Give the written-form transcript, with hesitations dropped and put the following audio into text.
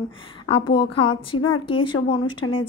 আপুও খাওয়াচ্ছিল আর কি। এসব অনুষ্ঠানে।